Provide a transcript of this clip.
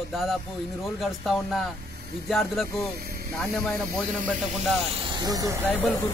దాదాపు ఇన్ని రోజులు గడుస్తూ ఉన్న విద్యార్థులకు నాణ్యమైన భోజనం పెట్టకుండా ఈరోజు ట్రైబల్.